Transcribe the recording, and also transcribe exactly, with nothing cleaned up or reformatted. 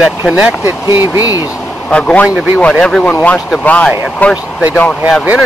That connected T Vs are going to be what everyone wants to buy. Of course, they don't have internet.